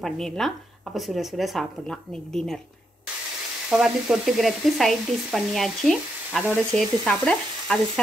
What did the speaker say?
பண்ணிடலாம். அப்போ சுட சுட சாப்பிட்லாம் இன்றைக்கி டின்னர். இப்போ வந்து தொட்டுக்கிறதுக்கு சைட் டிஷ் பண்ணியாச்சு. அதோட சேர்த்து சாப்பிட அது.